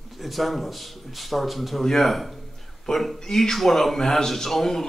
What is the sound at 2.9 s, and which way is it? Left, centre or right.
Speech, centre.